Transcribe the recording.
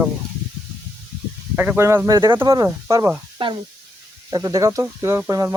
একটা কই মাছ মেরে দেখাতে পারবে? পারবা? পারবো। একটু দেখাও তো কিভাবে কই মাছ।